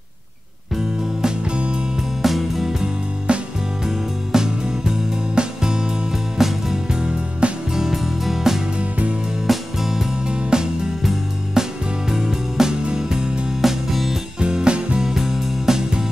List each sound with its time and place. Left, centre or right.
1.4 s music: right
2.2 s music: centre
3.3 s music: right
3.8 s music: centre
7.0 s music: right
7.7 s music: centre
10.2 s music: centre
11.0 s music: centre
13.6 s music: centre
14.4 s music: right
15.0 s music: centre